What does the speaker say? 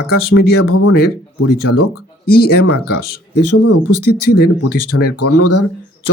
আকাশ media ভবনের পরিচালক EM আকাশ। এ সময় উপস্থিত ছিলেন প্রতিষ্ঠানের কর্ণধার।